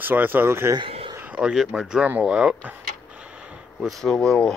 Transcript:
So I thought, okay, I'll get my Dremel out with the little